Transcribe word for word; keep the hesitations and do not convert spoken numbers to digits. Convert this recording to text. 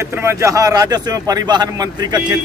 क्षेत्र में जहां राजस्व एवं परिवहन मंत्री का क्षेत्र।